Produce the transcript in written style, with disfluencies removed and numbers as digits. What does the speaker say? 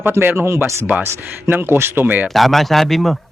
Dapat meron hong basbas ng customer. Tama sabi mo.